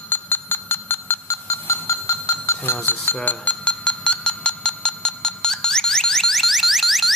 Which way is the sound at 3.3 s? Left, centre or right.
Left.